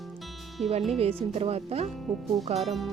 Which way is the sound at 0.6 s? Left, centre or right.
Right.